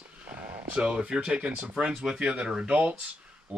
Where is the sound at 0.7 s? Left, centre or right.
Right.